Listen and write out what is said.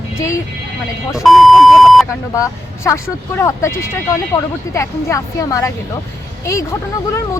যেই মানে ধর্ষণের পর যে হত্যাকাণ্ড বা শ্বাসরোধ করে হত্যা চেষ্টার কারণে পরবর্তীতে এখন যে আসিয়া মারা গেল, এই ঘটনাগুলোর মধ্যে।